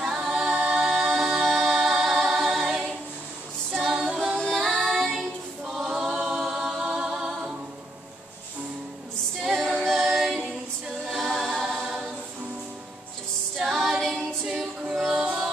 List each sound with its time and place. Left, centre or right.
0.0 s a capella: centre
0.7 s music: centre
2.1 s a capella: centre
3.8 s music: centre
6.1 s a capella: centre
9.4 s music: centre
11.1 s a capella: centre
13.6 s female singing: centre
14.1 s music: centre